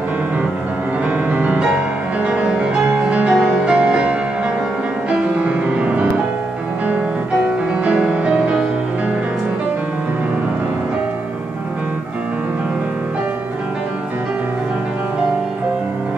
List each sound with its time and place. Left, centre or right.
1.0 s music: right
5.4 s music: centre
7.8 s music: centre